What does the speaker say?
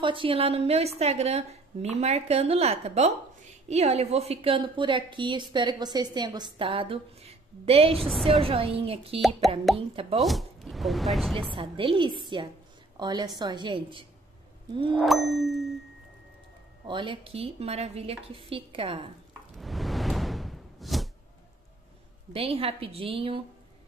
Fotinha lá no meu Instagram, me marcando lá, tá bom? E olha, eu vou ficando por aqui, espero que vocês tenham gostado. Deixa o seu joinha aqui pra mim, tá bom? E compartilha essa delícia. Olha só, gente. Olha que maravilha que fica. Bem rapidinho.